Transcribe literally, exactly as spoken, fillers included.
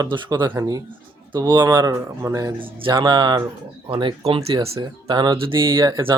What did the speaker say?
দোষ কতখানি, তবুও আমার মানে জানার অনেক কমতি আছে। তা না যদি।